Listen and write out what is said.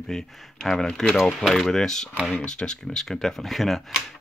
Be having a good old play with this. I think it's definitely going to